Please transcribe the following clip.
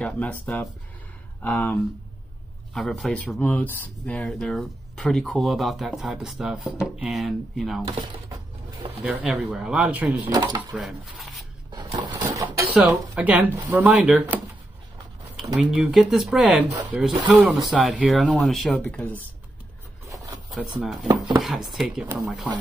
Got messed up. I've replaced remotes. They're pretty cool about that type of stuff, and you know, they're everywhere. A lot of trainers use this brand. So again, reminder, when you get this brand, there is a code on the side here. I don't want to show it because that's not, you know, if you guys take it from my client.